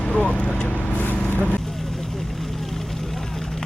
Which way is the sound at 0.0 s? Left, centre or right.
Left.